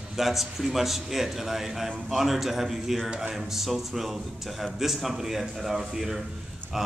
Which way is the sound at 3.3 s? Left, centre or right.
Centre.